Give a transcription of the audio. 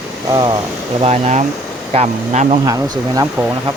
ก็ระบายน้ำก่ำน้ำหนองหานลงสู่แม่น้ำโขงนะครับ